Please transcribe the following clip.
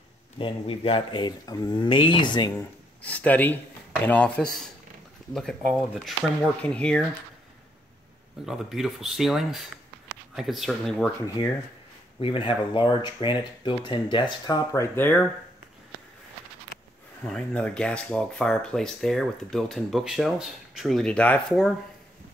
Then we've got an amazing study and office. Look at all of the trim work in here. Look at all the beautiful ceilings. I could certainly work in here. We even have a large granite built-in desktop right there. All right, another gas log fireplace there with the built-in bookshelves. Truly to die for.